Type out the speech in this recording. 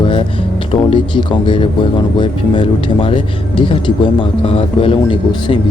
တော်တော်လေးကြည့်ကောင်းခဲ့တဲ့ပွဲကောင်းတစ်ပွဲဖြစ်မယ်လို့ထင်ပါတယ်။အဓိကဒီပွဲမှာကတွဲလုံးတွေကိုဆင့်ပြီး